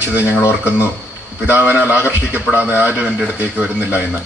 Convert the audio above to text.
ഞങ്ങൾ ഓർക്കുന്നു, പിതാവിനാൽ ആകർഷിക്കപ്പെടാതെ ആരും എന്റെ അടുത്തേക്ക് വരുന്നില്ല എന്ന്.